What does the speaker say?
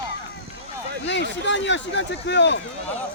선생님 시간이요, 시간 체크요.